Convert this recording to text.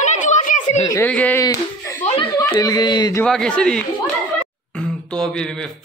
हिल गई, हिल गई जुआ केसरी। तो अभी अभी मैं।